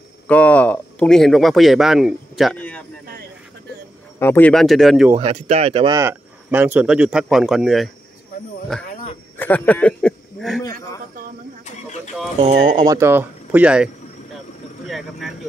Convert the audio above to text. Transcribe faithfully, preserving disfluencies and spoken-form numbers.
ก็พรุ่งนี้เห็นบอกว่าผู้ใหญ่บ้านจะ ผู้ใหญ่บ้านจะเดินอยู่หาที่ใต้แต่ว่าบางส่วนก็หยุดพักผ่อนก่อนเหนื่อย อ๋ออบตผู้ใหญ่ ผู้ใหญ่กำนันหยุด